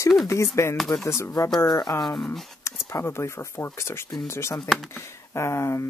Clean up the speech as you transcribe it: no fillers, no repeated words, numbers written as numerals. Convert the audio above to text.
Two of these bins with this rubber, it's probably for forks or spoons or something.